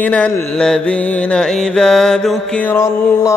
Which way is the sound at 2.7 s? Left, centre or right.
Left.